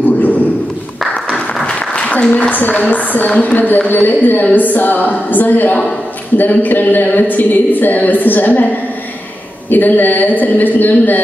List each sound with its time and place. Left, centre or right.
0.0 s a sound: left
1.5 s applause: centre
2.3 s speech: left